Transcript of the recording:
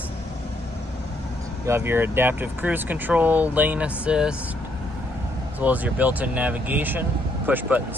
You have your adaptive cruise control, lane assist, as well as your built-in navigation, push button.